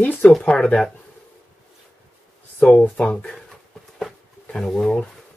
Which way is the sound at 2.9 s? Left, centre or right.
Left.